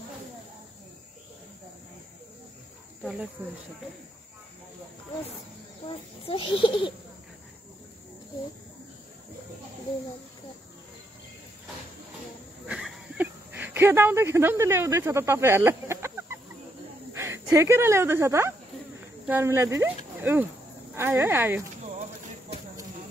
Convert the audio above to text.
तलै पुगिसक्यो। खेदाउँदै खेदाउँदै ल्याउँदैछ त तपाईँहरूलाई, छेकेर ल्याउँदैछ त शर्मिला दिदी। ऊ आयो है आयो।